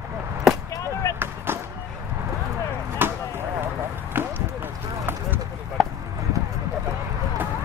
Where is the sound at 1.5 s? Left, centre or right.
Right.